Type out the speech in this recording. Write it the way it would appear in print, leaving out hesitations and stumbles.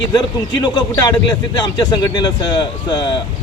की जर तुमची लोकं कुठे अडकली असतील तर आमच्या संघटनेला.